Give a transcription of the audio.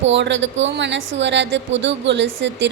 போடுறதுக்கும் மனசு வராது. புது கொலுசு.